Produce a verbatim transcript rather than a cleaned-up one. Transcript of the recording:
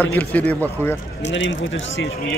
قلتي لي أخويا؟ قلنا لي نفوتوا ستين شوية.